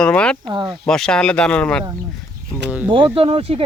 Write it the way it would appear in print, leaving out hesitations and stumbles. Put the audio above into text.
মাঠ, হ্যাঁ। বর্ষা হলে ধানর মাঠ। ধানর। বহুত জনরে শিখাই।